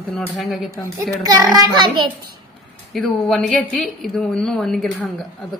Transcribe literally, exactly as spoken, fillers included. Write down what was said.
ನೋಡ್ರಿ ಹೆಂಗಾಗೈತೆ ಅಂತ ಕೇಳ್ರಿ. ಇದು ಒಣಗೈತಿ, ಇದು ಇನ್ನೂ ಒಣಗಿಲ್ಲ ಹಂಗ. ಅದಕ್ಕೆ.